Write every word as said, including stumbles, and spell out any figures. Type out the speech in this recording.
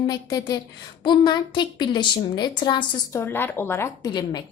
Bilinmektedir. Bunlar tek birleşimli transistörler olarak bilinmektedir.